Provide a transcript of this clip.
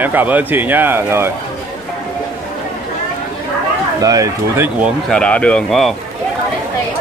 Em cảm ơn chị nhá. Rồi. Đây, chú thích uống trà đá đường đúng không?